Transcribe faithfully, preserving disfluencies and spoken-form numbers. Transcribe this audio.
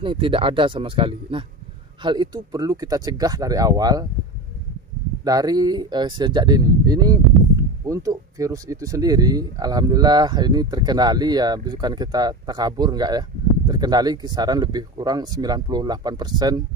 Ini tidak ada sama sekali. Nah, hal itu perlu kita cegah dari awal, dari eh, sejak dini. Ini untuk virus itu sendiri, alhamdulillah ini terkendali ya, bukan kita takabur enggak ya, terkendali kisaran lebih kurang sembilan puluh delapan persen.